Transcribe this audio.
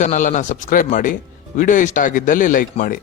ಚಾನಲನ್ನು ಸಬ್ಸ್ಕ್ರೈಬ್ ಮಾಡಿ, ವಿಡಿಯೋ ಇಷ್ಟ ಆಗಿದ್ದಲ್ಲಿ ಲೈಕ್ ಮಾಡಿ.